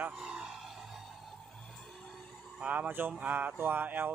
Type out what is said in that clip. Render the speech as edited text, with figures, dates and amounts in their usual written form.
พามาชมตัว L